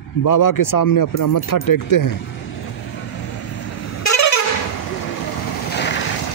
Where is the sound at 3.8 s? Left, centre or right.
Left.